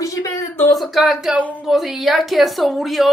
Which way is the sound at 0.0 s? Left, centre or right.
Left.